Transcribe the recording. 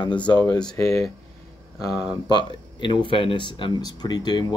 The zoas here, but in all fairness, it's pretty doing